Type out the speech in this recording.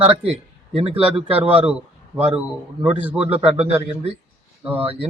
ఎన్నికల అధికారి వారు నోటీస్ బోర్డులో పెట్టడం జరిగింది.